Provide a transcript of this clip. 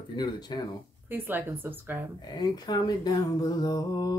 If you're new to the channel, please like and subscribe. And comment down below.